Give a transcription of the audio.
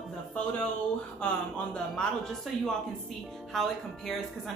The photo on the model, just so you all can see how it compares, because I